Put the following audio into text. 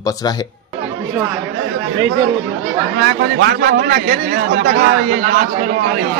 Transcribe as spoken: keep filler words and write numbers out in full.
बच रहा है।